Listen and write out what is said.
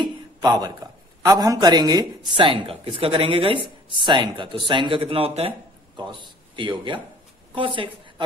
Power का। अब हम करेंगे साइन का, किसका करेंगे गाइस? साइन का। तो साइन का कितना होता है? कॉस, तो ये हो गया कॉस एक्स।